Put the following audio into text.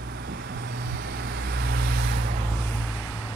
(no speech)